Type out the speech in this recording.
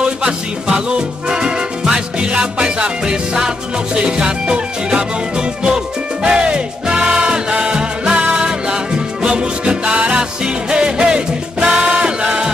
Noiva assim falou: mas que rapaz apressado, não seja tolo, tira a mão do bolo. Ei, lá, lá, lá, lá, vamos cantar assim, hey, hey, lá, lá.